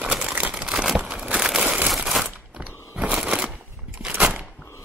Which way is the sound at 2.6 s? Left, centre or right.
Right.